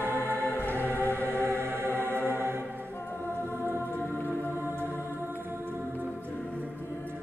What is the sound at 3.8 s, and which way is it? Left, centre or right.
Music, left.